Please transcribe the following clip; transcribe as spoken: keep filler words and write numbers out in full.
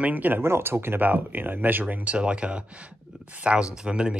I mean, you know, we're not talking about, you know, measuring to like a thousandth of a millimeter.